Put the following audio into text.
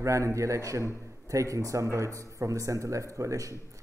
Ran in the election, taking some votes from the centre-left coalition.